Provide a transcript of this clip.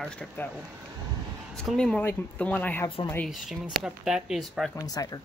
Strip though. It's going to be more like the one I have for my streaming setup. That is sparkling cider.